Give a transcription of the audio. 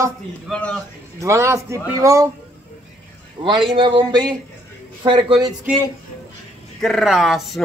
12. 12. Pivo. Valíme bomby. Ferko vždycky. Krásno.